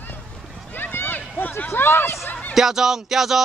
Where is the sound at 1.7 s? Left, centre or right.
Left.